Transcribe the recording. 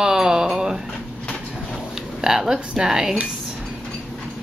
Oh, that looks nice.